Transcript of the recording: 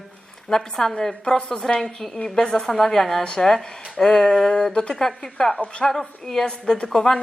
Napisany prosto z ręki i bez zastanawiania się. Dotyka kilka obszarów i jest dedykowany.